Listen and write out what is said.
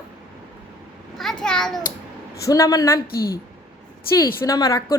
সোনামার নাম কি? ছি, সোনামা রাগ।